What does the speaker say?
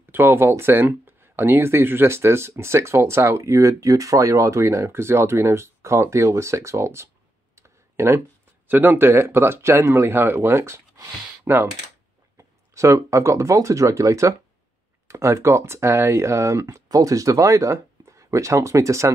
12 volts in and use these resistors and 6 volts out, you would fry your Arduino, because the Arduinos can't deal with 6 volts, you know? So don't do it, but that's generally how it works. Now, so I've got the voltage regulator, I've got a voltage divider, which helps me to